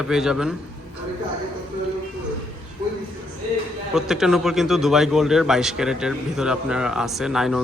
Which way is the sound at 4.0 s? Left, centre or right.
Centre.